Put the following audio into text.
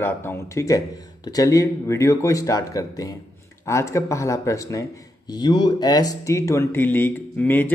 कराता हूँ, ठीक है। तो चलिए वीडियो को स्टार्ट करते हैं। आज का पहला प्रश्न है, US T20 league major।